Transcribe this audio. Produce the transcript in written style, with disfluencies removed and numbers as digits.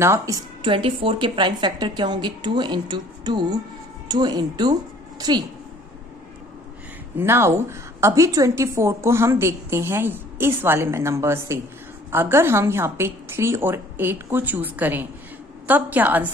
Now इस 24 के prime factor क्या होंगे? 2 into 2, 2 into 3। Now अभी 24 को हम देखते हैं इस वाले नंबर से। अगर हम यहाँ पे 3 और 8 को चूज करें तब क्या आंसर।